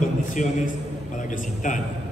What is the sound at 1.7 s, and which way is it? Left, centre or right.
Speech, left.